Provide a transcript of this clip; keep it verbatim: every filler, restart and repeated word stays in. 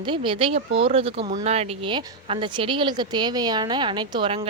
விதையை போடுறதுக்கு முன்னாடியே அந்த செடிகளுக்கு தேவையான அனைத்து உரங்கள்.